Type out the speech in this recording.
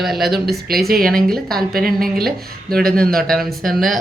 വല്ലതും ഡിസ്പ്ലേ ചെയ്യണമെങ്കിൽ താല്പര്യം ഉണ്ടെങ്കിൽ ഇതിവിടെ നിന്നോട്ടെ. റംസാറിന്.